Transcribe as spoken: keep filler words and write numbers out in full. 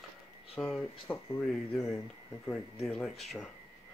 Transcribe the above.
So it's not really doing a great deal extra.